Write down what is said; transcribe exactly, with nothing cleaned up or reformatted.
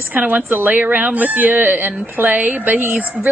Just kind of wants to lay around with you and play, but he's really